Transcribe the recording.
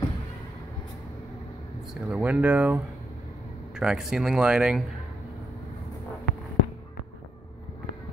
That's the other window. Track ceiling lighting.